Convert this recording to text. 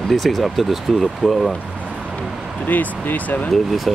Day 6 after the stools are pulled out lah. Today is day 7. Day 7.